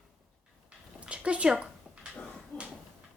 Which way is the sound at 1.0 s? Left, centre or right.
Right.